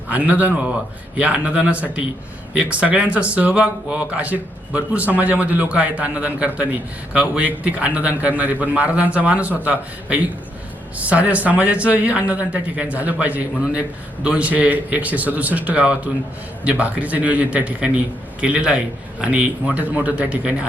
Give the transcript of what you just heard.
अन्नदान व्हावा. या अन्नदानासाठी एक सगळ्यांचा सहभाग व्हावा का असे भरपूर समाजामध्ये लोक आहेत अन्नदान करताना का वैयक्तिक अन्नदान करणारे, पण महाराजांचा मानस होता काही साध्या समाजाचंही अन्नदान त्या ठिकाणी झालं पाहिजे, म्हणून एक 200 167 गावातून जे भाकरीचं नियोजन त्या ठिकाणी केलेलं आहे आणि मोठ्यात मोठं त्या ठिकाणी.